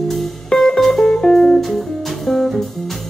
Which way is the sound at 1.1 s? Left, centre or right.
Left.